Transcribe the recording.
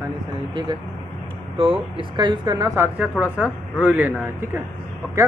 आसानी से नहीं, ठीक है। तो इसका यूज़ करना, साथ ही साथ थोड़ा सा रुई लेना है, ठीक है। और क्या